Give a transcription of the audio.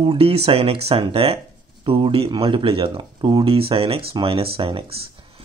2d sin x అంటే 2d multiply చేద్దాం, 2d sin x minus sin x.